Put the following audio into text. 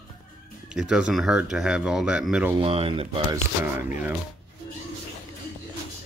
It doesn't hurt to have all that middle line that buys time, you know?